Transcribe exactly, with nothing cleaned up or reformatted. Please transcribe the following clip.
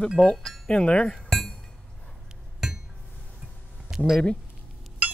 Bolt in there, maybe.